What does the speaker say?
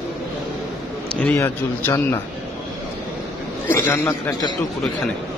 রিয়াজুল জান্নাহ, জান্নাতের একটা টুকরো এখানে।